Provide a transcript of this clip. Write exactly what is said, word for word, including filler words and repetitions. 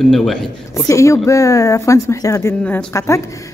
النواحي. سي أيوب، عفوا، اسمح لي غادي نقاطعك.